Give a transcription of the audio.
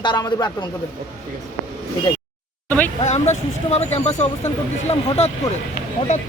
তারা আমাদের উপর আক্রমণ করবে। ঠিক আছে। এটাই। ভাই, আমরা সুষ্ঠুভাবে ক্যাম্পাসে অবস্থান করতেছিলাম, হঠাৎ করে।